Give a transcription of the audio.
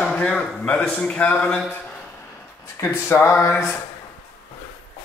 Here with medicine cabinet. It's a good size.